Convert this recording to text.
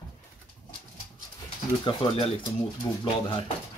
Brukar följa liksom mot bogbladet här.